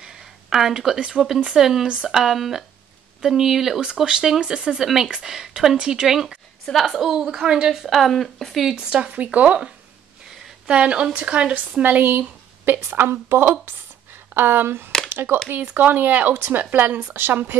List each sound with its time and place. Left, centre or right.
0.0 s a sound: centre
1.6 s speech: centre
4.8 s a woman's voice: centre
6.6 s a woman's voice: centre
7.1 s speech: centre
7.9 s speech: centre
8.9 s speech: right
10.7 s a woman's voice: right
11.8 s speech: right
15.0 s a sound: right
15.7 s speech: right
17.0 s speech: right